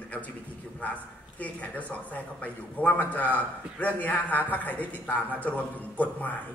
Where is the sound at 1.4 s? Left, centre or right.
Left.